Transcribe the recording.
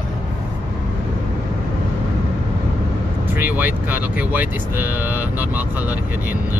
Three white car. Okay, white is the normal color here in